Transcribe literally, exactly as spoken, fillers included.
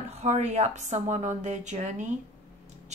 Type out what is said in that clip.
Hurry up someone on their journey.